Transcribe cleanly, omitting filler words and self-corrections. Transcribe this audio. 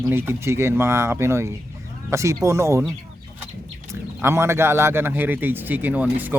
Native chicken, mga Kapinoy. Kasi po noon, ang mga nag-aalaga ng heritage chicken noon is